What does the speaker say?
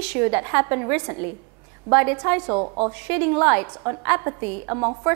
Issue that happened recently by the title of Shedding Light on Apathy Among.